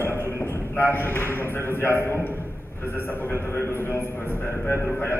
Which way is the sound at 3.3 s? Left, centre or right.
Left.